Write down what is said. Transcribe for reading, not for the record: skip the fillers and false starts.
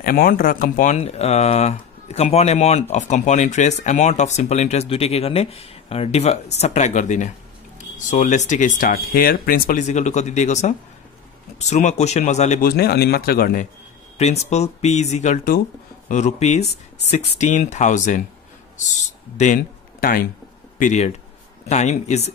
Amount raw compound amount of compound interest, amount of simple interest दुइटै के गर्ने? Subtract गरिदिने। So let's take a start here. Principal is equal to कति दिएको छ? सुरुमा क्वेसन मजाले बुझ्ने अनि मात्र गर्ने। Principal P is equal to rupees 16,000. Then time period, time is.